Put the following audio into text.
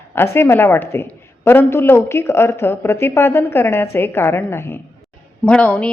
असे मला वाटते, परंतु लौकिक अर्थ प्रतिपादन करण्याचे कारण नाही. म्हणून.